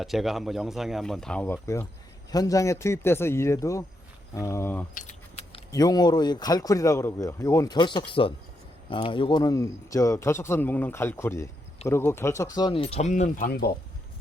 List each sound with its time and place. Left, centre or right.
0.0 s speech: centre
4.9 s keys jangling: left
5.7 s speech: centre; by 13.7 s left